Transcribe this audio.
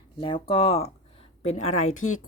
แล้วก็เป็นอะไรที่